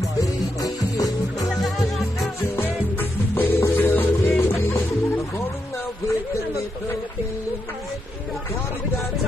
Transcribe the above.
Baby, you're my angel, angel, baby. I'm falling in love with the little things.